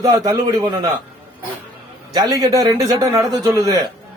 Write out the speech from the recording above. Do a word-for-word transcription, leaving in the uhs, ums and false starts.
தள்ளுபடி பண்ணணும். ஜல்லிக்கட்டை ரெண்டு சட்டம் நடத்த சொல்லுது.